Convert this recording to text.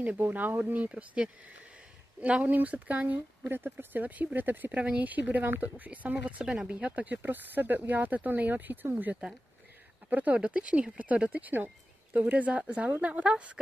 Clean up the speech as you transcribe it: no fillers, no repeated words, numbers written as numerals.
Nebo náhodný, prostě náhodnému setkání budete prostě lepší, budete připravenější, bude vám to už i samo od sebe nabíhat, takže pro sebe uděláte to nejlepší, co můžete. A pro toho dotyčného, pro toho dotyčnou, to bude záludná otázka.